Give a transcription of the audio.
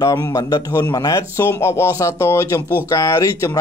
ត្តមបណ្ឌិតហ៊ុនម៉ាណែតសូមអបអរសាទរចំពោះការរីកចម្